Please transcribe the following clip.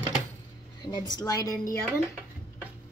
And then slide in the oven.